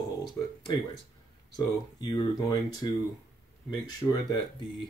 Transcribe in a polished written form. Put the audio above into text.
Holes, but anyways, so you're going to make sure that the